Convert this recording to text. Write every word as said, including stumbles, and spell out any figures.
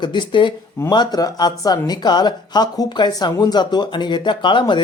दिसते. मात्र आजचा निकाल हा खूप काही सांगून जातो आणि येत्या काळामध्ये.